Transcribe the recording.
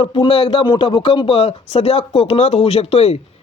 पुन्हा एकदा मोठा भूकंप सध्या कोकणात होऊ शकतोय.